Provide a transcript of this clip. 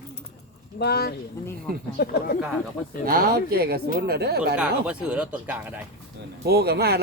บ่ อันนี้ของใคร ต้นกล้ากับบ่ซื้อ เอาเจ๊กับศูนย์แล้วเด้อ ต้นกล้า บาดเนาะ กับบ่ซื้อแล้วต้นกล้าก็ได้ ปูกับมา